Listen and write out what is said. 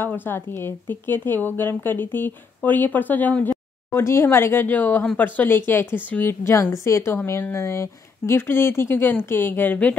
और साथ ये टिक्के थे वो गर्म कर ली थी। और ये परसों जब हम और जी हमारे घर जो हम परसों लेके आए थे स्वीट जंग से, तो हमें उन्होंने गिफ्ट दी थी क्योंकि उनके घर बेटा।